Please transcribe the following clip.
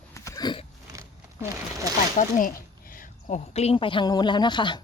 เนี่ยค่ะเดี๋ยวไปก็เนี่ย โอ้กลิ้งไปทางนู้นแล้วนะคะ